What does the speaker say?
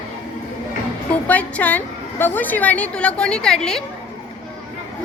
खूपच छान. बघू शिवानी, तुला कोणी काढली?